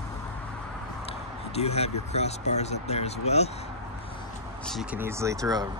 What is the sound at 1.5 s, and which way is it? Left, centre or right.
Speech, centre.